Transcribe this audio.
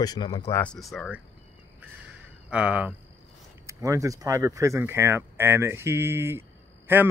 Pushing up my glasses, sorry. Runs this private prison camp, and him